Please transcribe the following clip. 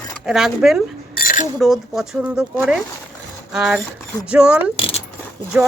রাখবেন, খুব রোদ পছন্দ করে। আর জল।